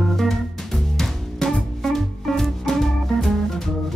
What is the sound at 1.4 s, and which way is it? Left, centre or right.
Music, left.